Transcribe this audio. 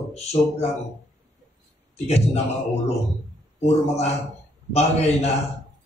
Sobrang tigas na ng mga ulo. Puro mga bagay na.